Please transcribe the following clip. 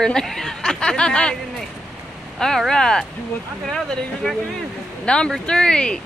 All right. Number 3.